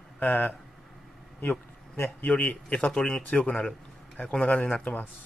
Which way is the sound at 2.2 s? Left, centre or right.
Left.